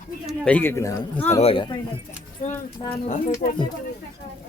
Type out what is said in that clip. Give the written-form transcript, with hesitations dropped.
పైకి ఎక్కినా సరదాగా.